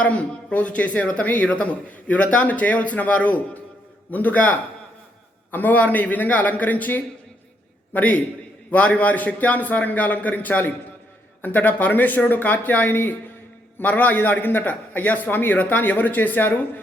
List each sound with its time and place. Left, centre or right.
0.0 s a man's voice: left